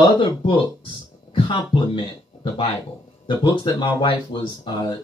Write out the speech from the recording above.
Other books complement the Bible. The books that my wife was